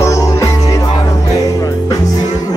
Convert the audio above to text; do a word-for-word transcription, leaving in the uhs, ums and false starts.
Is it all away?